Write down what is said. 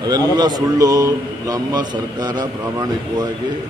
ಅವೆಲ್ಲ ಸುಳ್ಳು. ನಮ್ಮ ಸರ್ಕಾರ ಪ್ರಾಮಾಣಿಕವಾಗಿ.